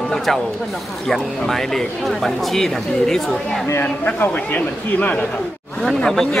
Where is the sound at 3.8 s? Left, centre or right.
Left.